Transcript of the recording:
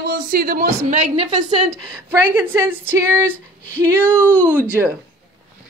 Will see the most magnificent frankincense tears, huge.